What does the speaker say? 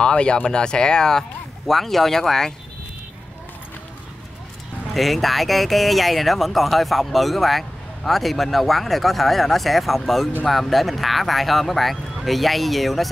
Đó, bây giờ mình sẽ quấn vô nha các bạn. Thì hiện tại cái dây này nó vẫn còn hơi phồng bự các bạn. Đó, thì mình quấn thì có thể là nó sẽ phồng bự, nhưng mà để mình thả vài hôm các bạn thì dây diều nó.